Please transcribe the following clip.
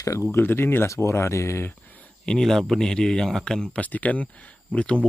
Kat Google tadi, inilah spora dia. Inilah benih dia yang akan pastikan boleh tumbuh.